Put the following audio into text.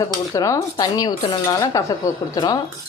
கசப்பு கொடுத்துரும். தண்ணி ஊற்றணுன்னாலும் கசப்பு கொடுத்துரும்.